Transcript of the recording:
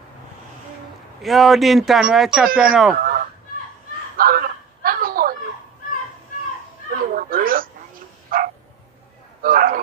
Yo, Dinton, why chop you now? Real?